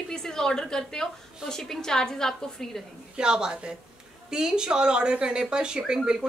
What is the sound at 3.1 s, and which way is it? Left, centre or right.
Speech, centre.